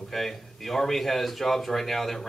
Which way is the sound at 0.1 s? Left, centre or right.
Centre.